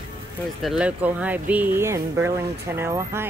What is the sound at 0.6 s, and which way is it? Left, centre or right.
Speech, centre.